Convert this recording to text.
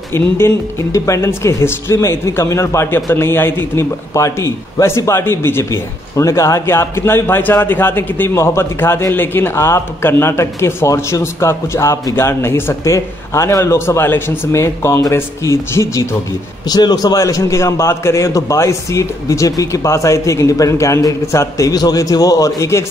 Indian independence के history में इतनी कम्युनल पार्टी अब तक नहीं आई थी, इतनी पार्टी, वैसी पार्टी बीजेपी है। उन्होंने कहा कि आप कितना भी भाईचारा दिखा दें, कितनी भी मोहब्बत दिखा दें, लेकिन आप कर्नाटक के फॉर्च्यून्स का कुछ आप बिगाड़ नहीं सकते। आने वाले लोकसभा इलेक्शन में कांग्रेस की ही जीत होगी। पिछले लोकसभा इलेक्शन की अगर हम बात करें तो 22 सीट बीजेपी के पास आई थी, एक इंडिपेंडेंट कैंडिडेट के साथ 23 हो गई थी वो, और एक एक।